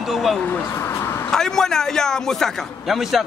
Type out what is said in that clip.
Ayi mwana ya Mosaka. Ya Mosaka.